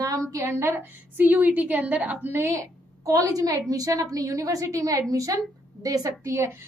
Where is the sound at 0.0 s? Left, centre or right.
Right; by 2.1 s centre.